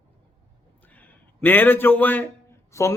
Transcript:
നേരെ ചൊവ്വെ സ്വന്തം.